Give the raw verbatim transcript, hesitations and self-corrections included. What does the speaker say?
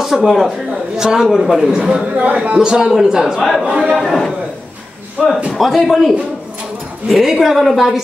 भएर सलाम गर्नुपर्ने हुन्छ। म सलाम गर्न चाहन्छु। अझै पनि धेरै कुरा गर्न बाँकी।